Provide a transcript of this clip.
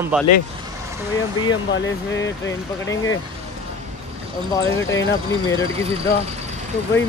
अम्बाले। तो भाई अभी अम्बाले से ट्रेन पकड़ेंगे, अम्बाले से ट्रेन अपनी मेरठ की सीधा। तो भाई।